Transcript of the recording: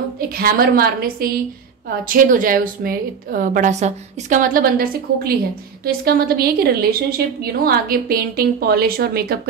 एक हैमर मारने से ही छेद हो जाए उसमें बड़ा सा, इसका मतलब अंदर से खोखली है। तो इसका मतलब ये है कि रिलेशनशिप आगे पेंटिंग, पॉलिश और मेकअप।